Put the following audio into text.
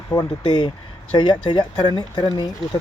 bhavantu te. Jaya jaya dharaṇi dharaṇī udadhi.